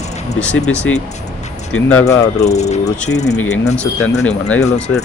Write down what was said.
ಬಿಸಿ ಬಿಸಿ ತಿಂದಾಗ ಅದ್ರ ರುಚಿ ನಿಮಗೆ ಹೆಂಗೆ ಅನಿಸುತ್ತೆ ಅಂದರೆ, ನೀವು ಮನೆಯಲ್ಲಿ ಒಂದ್ಸರಿ.